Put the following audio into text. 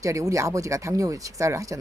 시절에 우리 아버지가 당뇨 식사를 하셨.